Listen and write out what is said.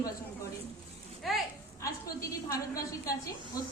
নির্বাচন করেন। আজ প্রতিটি ভারতবাসীর কাছে।